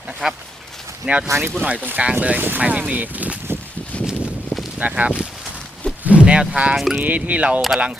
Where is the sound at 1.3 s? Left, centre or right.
Right.